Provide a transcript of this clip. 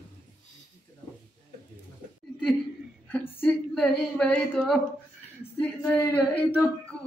Hansit na iba ito, hansit na iba itongku.